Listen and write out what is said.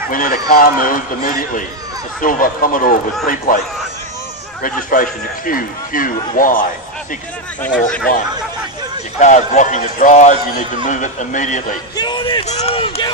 We need a car moved immediately. It's a silver Commodore with P-plate. Registration QQY641. Your car's blocking the drive. You need to move it immediately. Get on it! Get